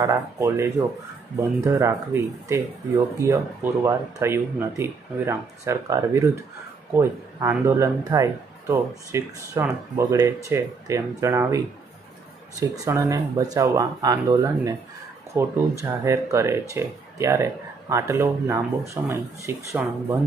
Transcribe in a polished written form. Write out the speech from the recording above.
શાળા કોલેજો બંધ રાખવી તે યોગ્ય પુરવાર થયું નથી. સરકાર વિરુદ્ધ કોઈ આંદોલન થાય તો શિક્ષણ બગડે છે તેમ જણાવી શિક્ષણને બચાવવા આંદોલનને ખોટું જાહેર કરે છે, ત્યારે આટલો લાંબો સમય શિક્ષણ બંધ.